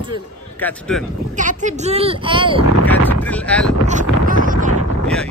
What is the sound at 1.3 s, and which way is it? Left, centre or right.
Speech, right.